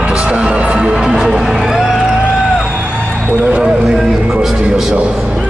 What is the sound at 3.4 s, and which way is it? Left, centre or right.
Speech, centre.